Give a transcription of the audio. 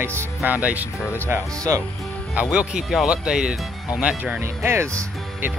Foundation for this house. So I will keep y'all updated on that journey as it